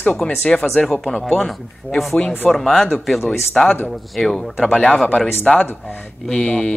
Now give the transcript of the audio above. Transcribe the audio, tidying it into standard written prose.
Que eu comecei a fazer Ho'oponopono, eu fui informado pelo Estado, eu trabalhava para o Estado, e